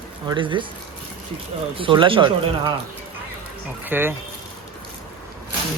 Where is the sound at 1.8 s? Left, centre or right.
Centre.